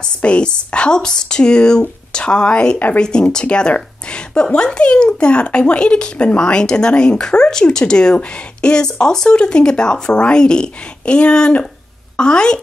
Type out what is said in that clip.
Space helps to tie everything together. But one thing that I want you to keep in mind and that I encourage you to do is also to think about variety. And I